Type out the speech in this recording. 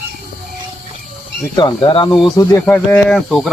એક તો અંધારાનું ઓછું દેખાય છે છોકરા.